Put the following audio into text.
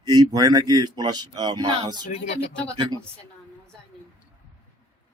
এই ভয়ে নাকি পলাশ না, না, এটা মিথ্যা কথা বলছে, না না, যায়নি।